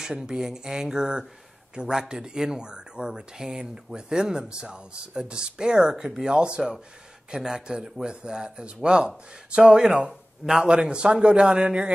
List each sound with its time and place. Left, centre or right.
0.0 s speech: centre